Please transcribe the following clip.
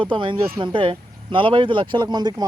ప్రభుత్వం ఏం చేసిందంటే 45 లక్షల మందికి.